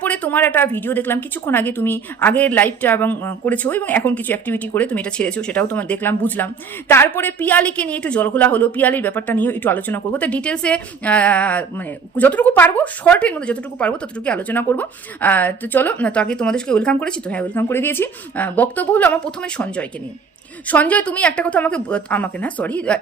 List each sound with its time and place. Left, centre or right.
0.0 s a woman's voice: centre